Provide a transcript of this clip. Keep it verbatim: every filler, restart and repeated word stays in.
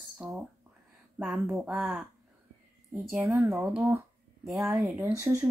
만복아, 이제는 너도 내 할 일은 스스로.